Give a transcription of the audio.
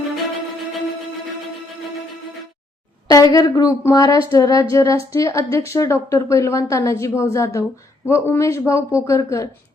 Tiger group Maharashtra राज्य राष्ट्रीय अध्यक्ष डॉक्टर पैलवान तानाजी भाऊ जाधव व उमेश भाऊ पोकरकर.